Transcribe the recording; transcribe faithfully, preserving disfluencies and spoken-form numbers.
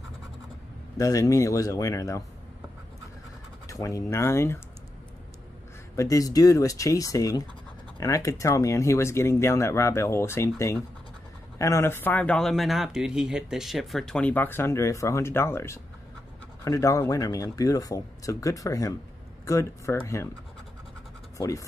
Doesn't mean it was a winner, though. twenty-nine. But this dude was chasing, and I could tell, man, he was getting down that rabbit hole. Same thing. And on a five dollar Monop, dude, he hit this shit for twenty bucks under it for a hundred dollars. hundred dollar winner, man. Beautiful. So good for him. Good for him. forty-four.